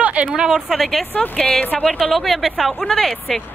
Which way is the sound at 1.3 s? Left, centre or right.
Centre.